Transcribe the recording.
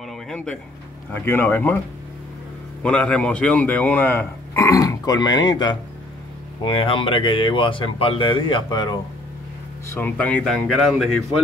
Bueno, mi gente, aquí una vez más, una remoción de una colmenita, un enjambre que llegó hace un par de días, pero son tan y tan grandes y fuertes.